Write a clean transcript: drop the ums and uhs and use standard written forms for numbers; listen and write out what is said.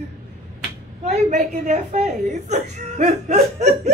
Why you making that face?